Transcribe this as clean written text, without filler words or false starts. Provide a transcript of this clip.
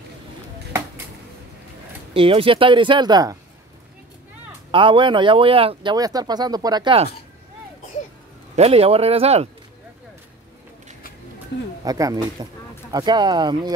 Y hoy sí está Griselda. Ah, bueno, ya voy a estar pasando por acá. Eli, ya voy a regresar. Acá, amiguita. Acá, amiga.